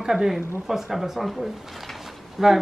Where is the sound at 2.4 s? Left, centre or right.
Centre.